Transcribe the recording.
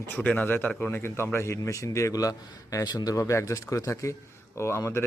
ছুটে না যায়, তার কারণে কিন্তু আমরা হিট মেশিন দিয়ে এগুলা সুন্দরভাবে অ্যাডজাস্ট করে থাকি। ও আমাদের।